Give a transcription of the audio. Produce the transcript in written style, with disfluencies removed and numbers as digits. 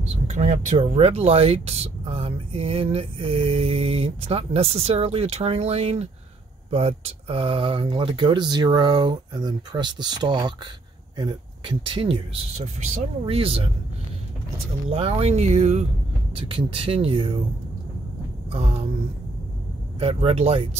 So I'm coming up to a red light. In a, it's not necessarily a turning lane, but I'm gonna let it go to zero and then press the stalk and it continues. So for some reason, it's allowing you to continue at red lights.